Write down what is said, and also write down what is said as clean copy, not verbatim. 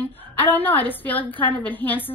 I don't know, I just feel like it kind of enhances